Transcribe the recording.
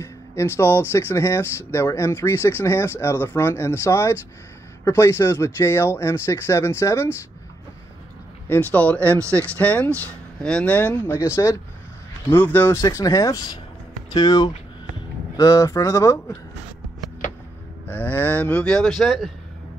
Installed 6.5s that were M3 6.5s out of the front and the sides. Replace those with JL M677s. Installed M610s, and then, like I said, move those 6.5s to the front of the boat and move the other set.